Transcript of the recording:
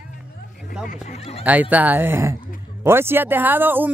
Ahí está. Hoy sí has dejado un